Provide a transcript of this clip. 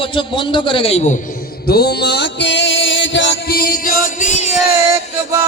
চোখ বন্ধ করে গাইব। তোমাকে ডাকি যদি একবার।